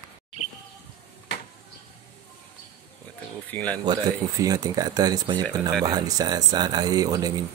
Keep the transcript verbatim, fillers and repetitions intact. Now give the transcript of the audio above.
Waterproofing lantai. Waterproofing tingkat atas ni sebenarnya penambahan di saat-saat akhir owner minta.